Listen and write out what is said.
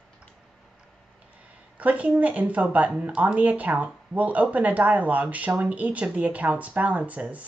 Clicking the Info button on the account will open a dialog showing each of the account's balances.